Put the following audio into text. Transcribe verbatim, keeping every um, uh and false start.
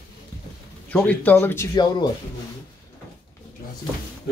Çok iddialı bir çift yavru var.